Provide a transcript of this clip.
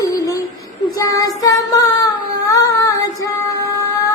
जा समा जा।